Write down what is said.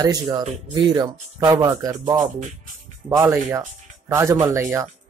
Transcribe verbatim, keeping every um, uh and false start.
హరీష్ గారు, వీరం, ప్రభాకర్, బాబు, బాలయ్య, రాజమల్లయ్య.